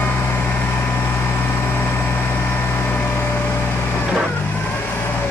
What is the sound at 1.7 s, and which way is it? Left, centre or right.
Vehicle, left.